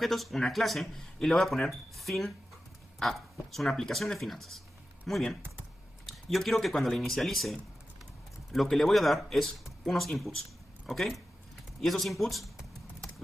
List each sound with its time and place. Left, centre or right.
0.0 s speech: centre